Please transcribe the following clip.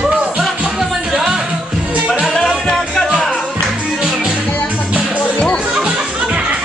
Palakpak naman dyan! Padadala na agad ah!